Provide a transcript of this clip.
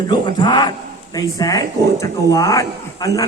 โลกธาตุในแสนโกจักรวาลอันนั้น